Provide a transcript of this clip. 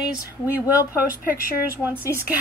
We will post pictures once these